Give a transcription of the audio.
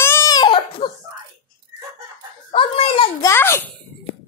Huwag may lagay!